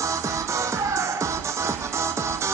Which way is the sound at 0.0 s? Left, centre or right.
Right.